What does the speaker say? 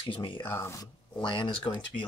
Excuse me, LAN is going to be